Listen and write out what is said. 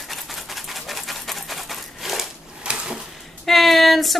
And some